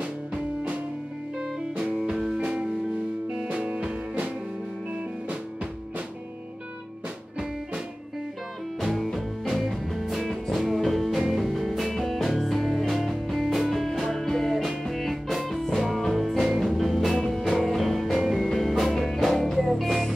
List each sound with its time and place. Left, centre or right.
0.0 s music: right
2.0 s music: centre
3.5 s music: right
8.8 s music: centre